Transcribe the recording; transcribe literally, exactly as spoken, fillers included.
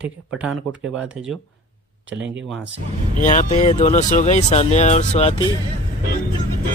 ठीक है, पठानकोट के बाद है जो चलेंगे वहाँ से। यहाँ पे दोनों सो गई, सान्या और स्वाति।